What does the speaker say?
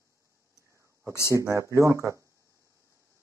Оксидная пленка.